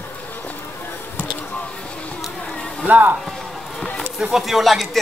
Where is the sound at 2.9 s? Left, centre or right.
Right.